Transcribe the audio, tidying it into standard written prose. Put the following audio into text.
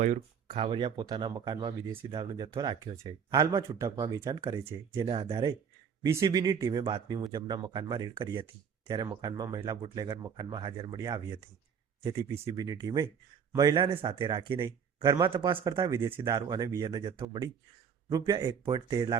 મયુર ખાવરિયા પોતાના મકાનમાં વિદેશી દારૂનો જથ્થો રાખ્યો છે. હાલમાં છૂટકમાં વેચાણ કરે છે, જેના આધારે પીસીબીની ટીમે બાતમી મુજબના મકાનમાં રેડ કરી હતી. ત્યારે મકાનમાં મહિલા બુટલેગર મકાનમાં હાજર મળી આવી હતી. જેથી પીસીબીની ટીમે મહિલાને સાથે રાખીને ઘરમાં તપાસ કરતા વિદેશી દારૂ અને બિયરનો જથ્થો મળી રૂપિયા 1.13 લાખ.